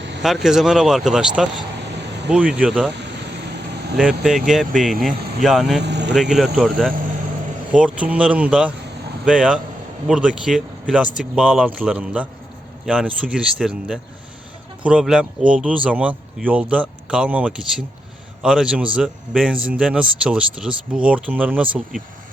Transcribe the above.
Herkese merhaba arkadaşlar. Bu videoda LPG beyni yani regülatörde hortumlarında veya buradaki plastik bağlantılarında yani su girişlerinde problem olduğu zaman yolda kalmamak için aracımızı benzinde nasıl çalıştırırız? Bu hortumları nasıl